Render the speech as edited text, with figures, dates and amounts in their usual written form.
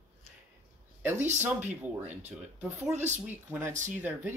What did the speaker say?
At least some people were into it. Before this week, when I'd see their videos,